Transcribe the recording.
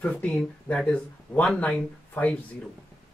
15, that is 1950.